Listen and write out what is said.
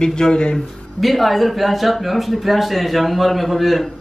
Big Joe'yleyim. Bir aydır planche yapmıyorum. Şimdi planche deneyeceğim. Umarım yapabilirim.